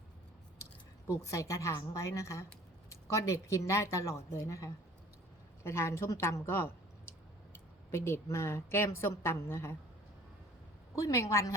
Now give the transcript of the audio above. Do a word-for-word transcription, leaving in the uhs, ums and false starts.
ปลูกใส่กระถางไว้นะคะ ก็เด็ดกินได้ตลอดเลยนะคะ จะทานส้มตำก็ ไปเด็ดมาแก้มส้มตำนะคะ กุ้ยแมงวันค่ะ